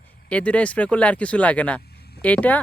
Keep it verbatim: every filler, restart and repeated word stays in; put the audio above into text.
এ দুটা স্প্রে করলে আর কিছু লাগে না। এটা।